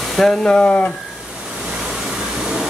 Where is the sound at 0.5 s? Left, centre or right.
Left.